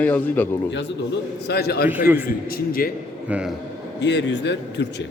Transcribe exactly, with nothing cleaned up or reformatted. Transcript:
Yazıyla dolu. Yazı dolu. Sadece arka Hiç yok. Yüzü Çince, He. diğer yüzler Türkçe.